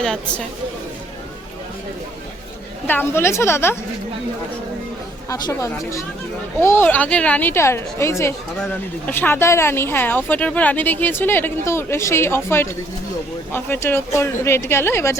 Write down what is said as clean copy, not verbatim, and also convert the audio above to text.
যাচ্ছে। দাম বলেছো দাদা? 850। ও আগের রানীটার, এই যে সাদা রানী, হ্যাঁ, অফ হোয়াইটের উপর রানী দেখিয়েছিল, এটা কিন্তু সেই অফ হোয়াইটের ওপর রেড গেল। এবার।